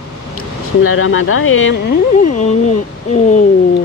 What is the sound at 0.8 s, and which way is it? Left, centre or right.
Speech, left.